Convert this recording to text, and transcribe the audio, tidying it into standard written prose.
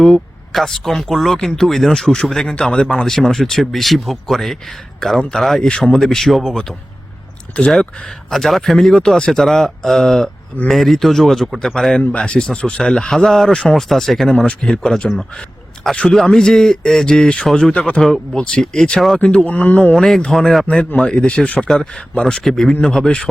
কাজ কম করলেও কিন্তু এই ধরনের সুযোগ সুবিধা কিন্তু আমাদের বাংলাদেশের মানুষ হচ্ছে বেশি ভোগ করে, কারণ তারা এই সম্বন্ধে বেশি অবগত। তো যাই হোক, আর যারা ফ্যামিলিগত আছে তারা মেরিতেও যোগাযোগ করতে পারেন বা অ্যাসিস্ট্যান্ট সোশ্যাল, হাজারো সংস্থা আছে এখানে মানুষকে হেল্প করার জন্য। আর শুধু আমি যে যে সহযোগিতার কথা বলছি, এছাড়াও কিন্তু অন্যান্য অনেক ধরনের আপনার এদেশের সরকার মানুষকে বিভিন্নভাবে।